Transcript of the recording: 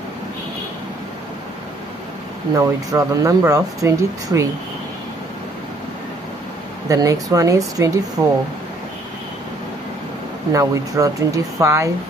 Now we draw the number of 23. The next one is 24. Now we draw 25.